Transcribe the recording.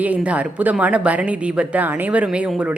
இந்த அற்புதமான பரணி தீபத்தை அனைவருமே உங்களுடைய